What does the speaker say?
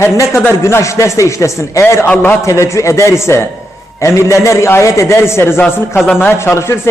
Her ne kadar günah işlerse işlesin, eğer Allah'a teveccüh eder ise, emirlerine riayet eder ise, rızasını kazanmaya çalışırsa.